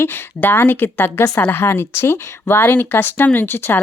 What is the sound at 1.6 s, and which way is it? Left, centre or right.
Speech, left.